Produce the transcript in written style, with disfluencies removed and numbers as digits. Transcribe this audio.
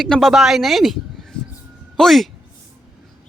Ng babae na yun eh. Hoy!